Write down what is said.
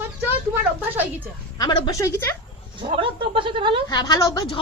করছো, তোমার অভ্যাস হয়ে গেছে, আমার অভ্যাস হয়ে গেছে। ঝগড়ার তো অভ্যাস হতে ভালো। হ্যাঁ, ভালো অভ্যাস।